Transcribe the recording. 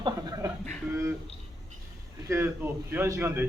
이렇게 또 귀한 시간 내.